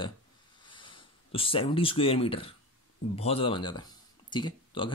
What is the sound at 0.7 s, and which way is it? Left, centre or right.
Speech, centre.